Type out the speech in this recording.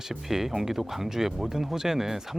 경기도 광주의 모든 호재는